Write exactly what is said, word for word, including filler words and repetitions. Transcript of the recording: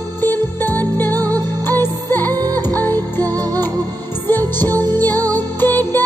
Tim ta đâu ai sẽ ai cào, gieo trong nhau cây.